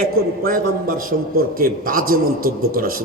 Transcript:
এখন পয়গম্বর সম্পর্কে বাজে মন্তব্য করা শুরু।